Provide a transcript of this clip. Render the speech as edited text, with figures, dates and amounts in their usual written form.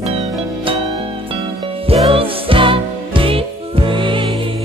You set me free.